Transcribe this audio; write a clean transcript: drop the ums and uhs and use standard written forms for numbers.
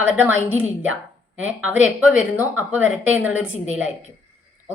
അവരുടെ മൈൻഡിലില്ല. അവരെപ്പോൾ വരുന്നോ അപ്പോൾ വരട്ടെ എന്നുള്ളൊരു ചിന്തയിലായിരിക്കും.